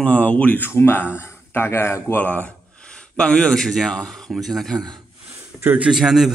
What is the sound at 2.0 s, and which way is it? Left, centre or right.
Speech, left.